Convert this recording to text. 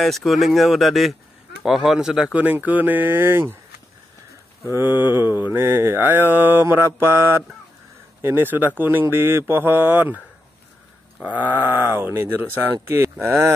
Guys, kuningnya udah di pohon, sudah kuning-kuning. Nih, ayo merapat. Ini sudah kuning di pohon. Wow, ini jeruk sangki. Nah,